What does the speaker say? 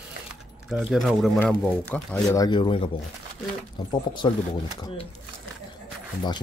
날계란 오랜만에 한번 먹어볼까? 아니야, 날개 요롱이가 먹어. 응. 난 뻑뻑살도 먹으니까. 응. 맛이.